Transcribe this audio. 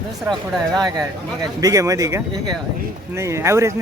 दुसरा कुठं आहे 10 कॅरेट निघाली. बिघ्यामध्ये का? ठीक आहे. नाही, ॲव्हरेज.